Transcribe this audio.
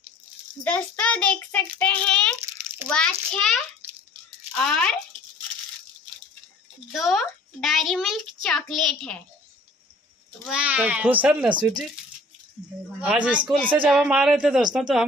दोस्तों देख सकते हैं वॉच है और दो dairy milk chocolate है। तो खुश है ना स्वीटी? आज स्कूल से जब हम आ रहे थे दोस्तों तो हम।